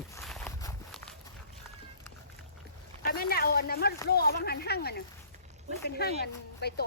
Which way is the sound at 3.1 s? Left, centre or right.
Left.